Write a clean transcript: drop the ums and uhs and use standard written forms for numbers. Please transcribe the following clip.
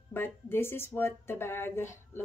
But this is what the bag looks.